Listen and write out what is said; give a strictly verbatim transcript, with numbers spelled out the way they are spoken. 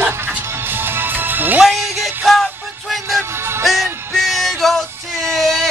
When you get caught between the and big old city.